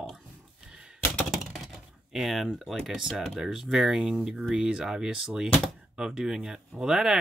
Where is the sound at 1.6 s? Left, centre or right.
Centre.